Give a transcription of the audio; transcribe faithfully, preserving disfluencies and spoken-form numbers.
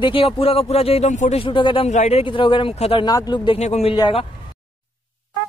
देखिएगा पूरा का पूरा जो एकदम फोटो शूट होगा एकदम राइडर की तरह होगा, एकदम खतरनाक लुक देखने को मिल जाएगा।